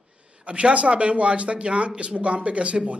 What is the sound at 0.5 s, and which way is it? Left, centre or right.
A woman's voice, right.